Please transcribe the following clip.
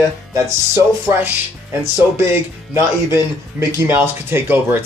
That's so fresh and so big, not even Mickey Mouse could take over it.